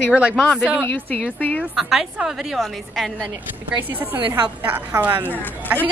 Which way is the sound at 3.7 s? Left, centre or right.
Right.